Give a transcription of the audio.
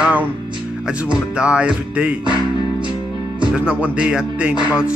Down. I just wanna die every day. There's not one day I think about.